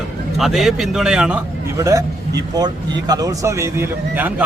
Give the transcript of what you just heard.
അതേ പിന്തുണയാണ് ഇവിടെ ഇപ്പോൾ ഈ കലോത്സവ വേദിയിലും ഞാൻ.